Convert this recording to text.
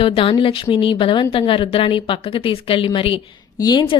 ధాన్యలక్ష్మిని బలవంతంగా రుద్రాని పక్కకు తీసుకెళ్లి మరి ఏం